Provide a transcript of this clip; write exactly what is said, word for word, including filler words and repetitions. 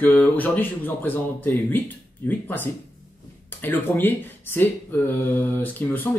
Euh, aujourd'hui, je vais vous en présenter huit, huit principes. Et le premier, c'est euh, ce qui me semble